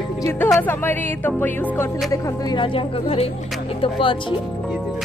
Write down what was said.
ଯୁଦ୍ଧ ସମୟରେ ଏ ତୋପ ୟୁଜ୍ କରୁଥିଲେ। ଦେଖନ୍ତୁ, ଏ ରାଜାଙ୍କ ଘରେ ଏ ତୋପ ଅଛି।